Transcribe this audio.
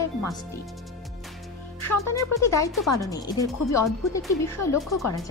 মাছটি। সন্তানের প্রতি দায়িত্ব পালনে এদের খুবই অদ্ভুত একটি বিষয় লক্ষ্য করা যায়।